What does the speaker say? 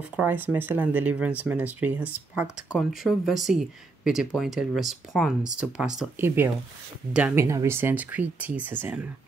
Of Christ Mercyland Deliverance Ministry has sparked controversy with a pointed response to Pastor Abel Damina recent criticism.